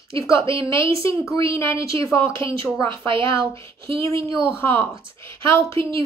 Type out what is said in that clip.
You've got the amazing green energy of Archangel Raphael healing your heart, helping you